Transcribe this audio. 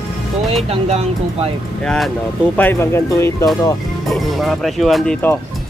2.8 hanggang 2.5. Yan, no, 2.5 hanggang 2.8 daw to. Mga presyuhan dito.